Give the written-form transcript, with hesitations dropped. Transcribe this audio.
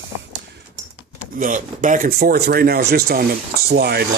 The back and forth right now is just on the slide.